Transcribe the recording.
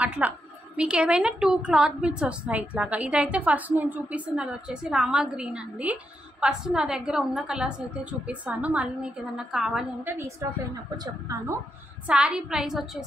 అట్లా మీకు ఏవైనా 2 క్లాత్ బిట్స్ వస్తాయి ఇట్లాగా. ఇదైతే ఫస్ట్ నేను చూపిస్తున్నది వచ్చేసి రామా గ్రీన్ అండి. ఫస్ట్ నా దగ్గర ఉన్న కలర్స్ అయితే చూపిస్తాను, మళ్ళీ మీకు ఏదన్నా కావాలి అంటే రీస్టాక్ అయినప్పుడు చెప్తాను. శారీ ప్రైస్ వచ్చేసి.